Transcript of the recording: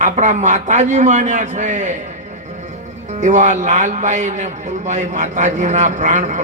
આપણા માતાજી માન્યા છે એવા લાલબાઈ ને ફૂલબાઈ માતાજીના પ્રાણ.